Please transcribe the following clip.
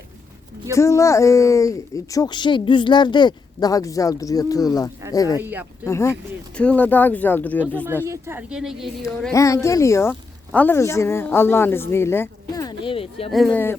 Tığla çok şey düzlerde daha güzel duruyor tığla. Evet. Sen daha iyi yaptın. Hı hı. Tığla daha güzel duruyor O zaman düzler. yeter. Gene geliyor. He, geliyor. Alırız yine Allah'ın izniyle. Yani evet ya. Evet.